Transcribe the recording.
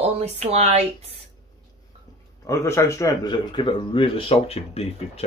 Only slight. I was going to say strange, but it would give it a really salty, beefy taste.